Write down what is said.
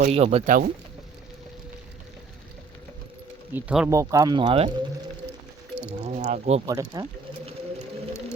બતાવું. એ થોડ બહુ કામનું આવે. અને અહીંયા આગો પડે છે.